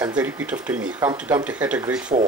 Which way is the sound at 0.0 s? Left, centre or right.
Centre.